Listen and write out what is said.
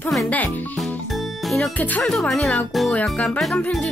슈퍼맨인데 이렇게 털도 많이 나고 약간 빨간 팬티.